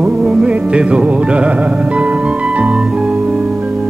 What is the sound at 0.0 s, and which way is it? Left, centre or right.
Music, centre.